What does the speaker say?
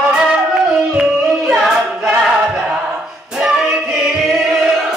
Thank you.